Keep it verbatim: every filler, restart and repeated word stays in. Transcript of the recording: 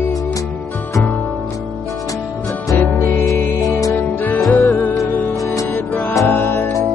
I didn't even do it right.